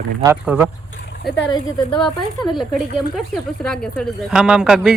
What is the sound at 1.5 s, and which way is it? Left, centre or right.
A woman's voice, centre.